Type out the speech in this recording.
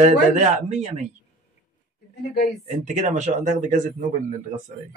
ده 100 100. اديني جايزة. انت كده ما شاء الله تاخدي جائزة نوبل للغساليه.